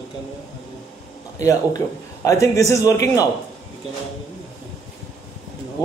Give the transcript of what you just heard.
Yeah, okay. I think this is working now.